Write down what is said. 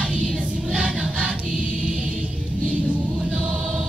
Na simula ng ating ninuno.